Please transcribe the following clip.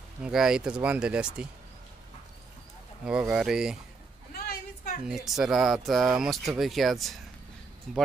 गाय इथंच बांधलेली असती बघा रे. आणि चला आता मस्तपैकी आज.